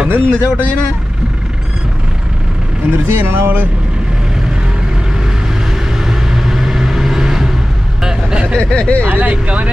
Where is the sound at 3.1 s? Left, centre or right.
Right.